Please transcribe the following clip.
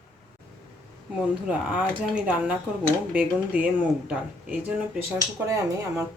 বন্ধুরা, আজ আমি রান্না করব বেগুন দিয়ে মুগ ডাল। এই জন্য প্রেশার কুকারে আমি আমার